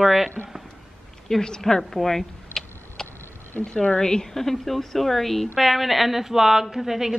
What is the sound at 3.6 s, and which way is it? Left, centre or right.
Speech, left.